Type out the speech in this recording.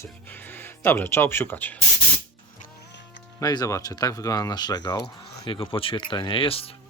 Dobrze, trzeba obsiukać. No i zobaczcie, tak wygląda nasz regał. Jego podświetlenie jest.